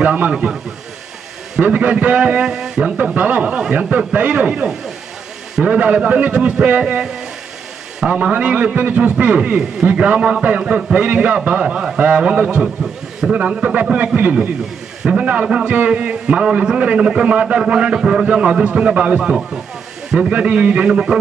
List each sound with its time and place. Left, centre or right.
0.0 s speech: right
0.3 s speech: centre
1.6 s a man's voice: right
3.2 s a man's voice: right
19.1 s a man's voice: centre